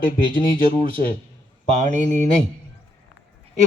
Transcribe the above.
ભેજની જરૂર છે, પાણીની નહીં. એ.